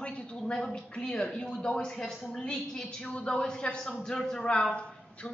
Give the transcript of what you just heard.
It would never be clear. You would always have some leakage, you would always have some dirt around. It will